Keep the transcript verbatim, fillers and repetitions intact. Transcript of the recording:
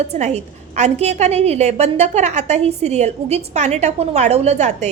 नाहीत. आणखी एकाने लिहिलंय, बंद करा आता ही सिरियल, उगीच पाणी टाकून वाढवलं जातंय.